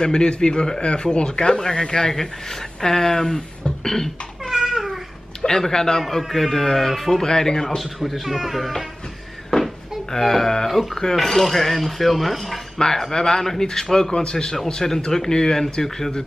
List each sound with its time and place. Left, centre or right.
0.0 s speech: left
3.3 s speech: left
3.8 s speech: centre
4.5 s babbling: centre
5.6 s speech: centre
7.2 s speech: centre
7.8 s speech: centre
10.1 s speech: centre
12.7 s speech: centre
14.8 s speech: centre